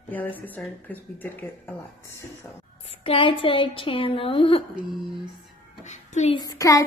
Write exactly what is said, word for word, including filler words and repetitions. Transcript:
Yeah, let's get started because we did get a lot. So Subscribe to our channel. Please. Please subscribe.